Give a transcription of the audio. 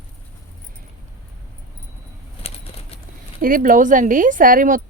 ఇది బ్లౌజ్ అండి. శారీ మొత్తం.